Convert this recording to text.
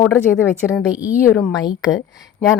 Order ചെയ്ത് വെച്ചിരുന്നത് ഈ ഒരു മൈക്ക് ഞാൻ.